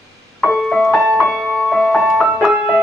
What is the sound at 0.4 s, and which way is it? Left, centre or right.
Music, centre.